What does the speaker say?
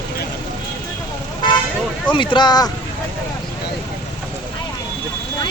ओ मित्रा.